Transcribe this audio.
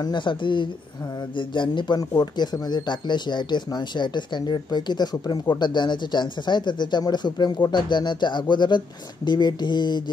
म्हणण्यासाठी ज्यांनी पण कोर्ट केसमध्ये टाकले CITS, non CITS कॅन्डिडेटपैकी, तर सुप्रीम कोर्टात जाण्याचे चान्सेस आहे. तर त्याच्यामुळे सुप्रीम कोर्टात जाण्याच्या अगोदरच DBT ही जी.